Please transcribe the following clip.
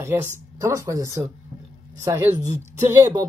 Reste, comment je pourrais dire ça? Ça reste du très bon.